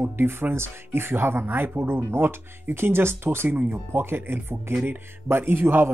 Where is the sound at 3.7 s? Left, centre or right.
Right.